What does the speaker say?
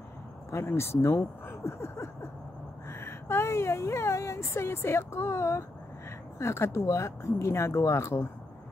Parang snow. Ay, ay, ay, ang saya-saya ko. Nakakatuwa ang ginagawa ko.